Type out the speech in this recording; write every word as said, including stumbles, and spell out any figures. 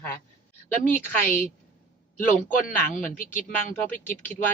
คะ แล้วมีใคร หลงกลหนังเหมือนพี่กิฟมั่งเพราะพี่กิฟคิดว่า